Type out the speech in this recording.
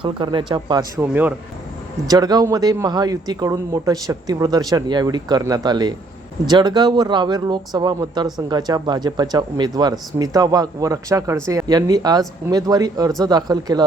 करण्याच्या पार्श्वभूमीवर जळगावमध्ये महायुतीकडून मोठं शक्तीप्रदर्शन यावेळी करण्यात आले. जळगाव व रावेर लोकसभा मतदारसंघाच्या भाजपच्या उमेदवार स्मिता वाघ व रक्षा खडसे यांनी आज उमेदवारी अर्ज दाखल केला.